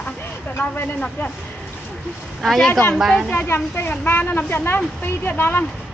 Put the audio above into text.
ទៅដល់ពេលនេះណាប់ចិត្ត អើយើងក៏បាន ចាំតិចមិនបានណាប់ចិត្តណាពីរទៀតដល់ហើយ។